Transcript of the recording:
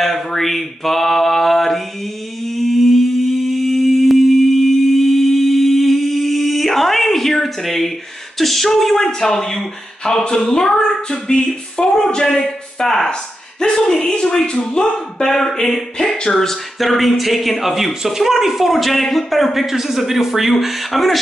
Everybody, I'm here today to show you and tell you how to learn to be photogenic fast. This will be an easy way to look better in pictures that are being taken of you. So if you want to be photogenic, look better in pictures, this is a video for you. I'm going to